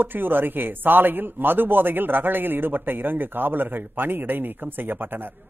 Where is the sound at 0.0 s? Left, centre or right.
Right.